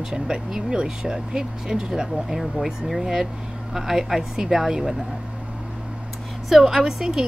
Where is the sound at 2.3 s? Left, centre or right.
Centre.